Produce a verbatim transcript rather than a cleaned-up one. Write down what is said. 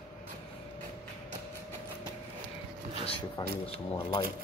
Let's see if I need some more light.